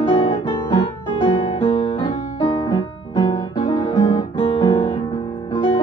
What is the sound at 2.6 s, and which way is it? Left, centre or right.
Guitar, centre.